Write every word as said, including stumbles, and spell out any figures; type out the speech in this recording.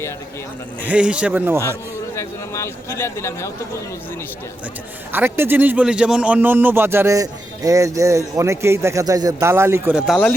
আর কি আমরা নেই। সেই হিসাবে নেওয়া হয়। আর মনে করুন যে একজনের মাল কিলা দিলাম, হ্যাঁ তো বুঝলো জিনিসটা। আচ্ছা, আরেকটা জিনিস বলি, যেমন অন্য অন্য বাজারে এ, যে অনেকেই দেখা যায় যে দালালি করে, দালালি।